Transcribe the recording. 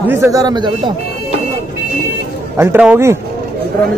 20,000 में जा बेटा। अल्ट्रा होगी? अल्ट्रा।